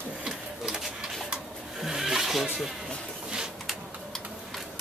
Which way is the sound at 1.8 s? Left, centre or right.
Centre.